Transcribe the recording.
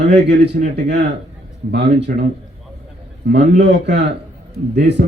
మనమే గెలిచినట్టుగా భావించడం, మనలో ఒక దేశం.